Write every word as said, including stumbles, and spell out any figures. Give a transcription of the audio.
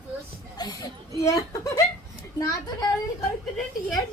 నాతో కలుగుతుంటే.